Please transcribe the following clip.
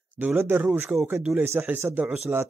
Dowladda Ruushka oo ka duulaysa xiisadda cuslaat.